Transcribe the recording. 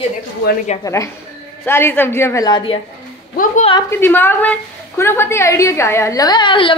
ये देखो बुआ ने क्या करा है, सारी सब्जियां फैला दिया। बुआ को आपके दिमाग में खुराफाती आइडिया क्या आया? लवे।